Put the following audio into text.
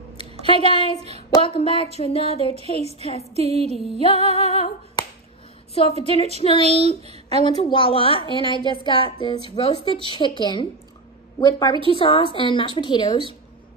Hi guys, welcome back to another taste test video. So for dinner tonight, I went to Wawa and I just got this roasted chicken with barbecue sauce and mashed potatoes.